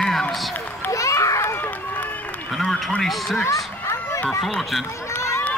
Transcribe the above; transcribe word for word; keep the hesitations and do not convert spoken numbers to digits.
Hands. The number twenty-six for Fullerton.